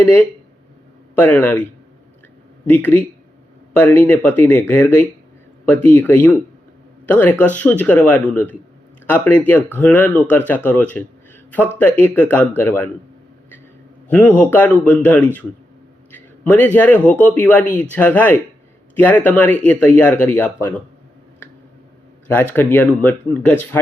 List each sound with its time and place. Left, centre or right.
0.0 s speech: centre
2.6 s speech: centre
14.1 s a man's voice: centre
22.3 s speech: centre